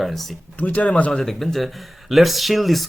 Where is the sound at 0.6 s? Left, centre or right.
Left.